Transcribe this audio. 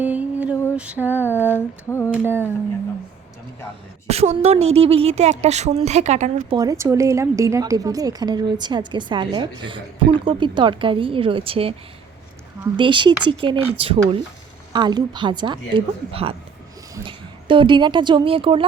সাধনা। সুন্দর নিরিবিলিতে একটা সন্ধে কাটানোর পরে চলে এলাম ডিনার টেবিলে। এখানে রয়েছে আজকে স্যালাড, ফুলকপির তরকারি রয়েছে, দেশি চিকেনের ঝোল, আলু ভাজা এবং ভাত। তো ডিনারটা জমিয়ে করলাম।